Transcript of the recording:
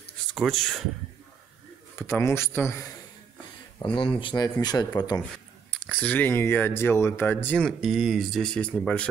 Скотч, потому что оно начинает мешать потом. К сожалению, я делал это один, и здесь есть небольшая